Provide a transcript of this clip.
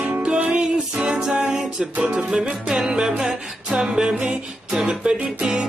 ก็ยิ่งเสียใจเธอบอกทำไมไม่เป็นแบบนั้นทำแบบนี้จากกันไปด้วยดี